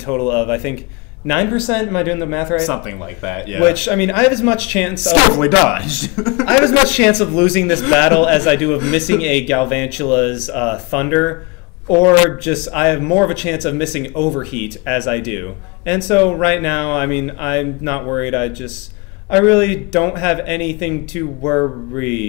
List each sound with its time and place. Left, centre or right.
0.0 s speech: centre